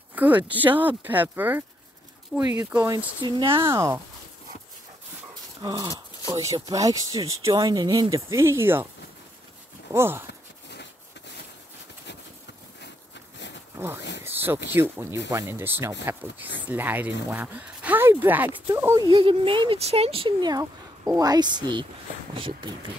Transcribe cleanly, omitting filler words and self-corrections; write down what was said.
Good job, Pepper. What are you going to do now? Oh, your Baxter's joining in the video. Oh, it's so cute when you run in the snow, Pepper, sliding around. Hi, Baxter. Oh, you're the main attention now. Oh, I see. Oh, you baby.